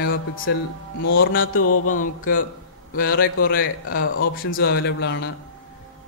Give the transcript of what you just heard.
Mega pixel. മോറിനകത്ത് പോകുമ്പോൾ നമുക്ക് വേറെ കുറേ ഓപ്ഷൻസും അവൈലബിൾ ആണ്.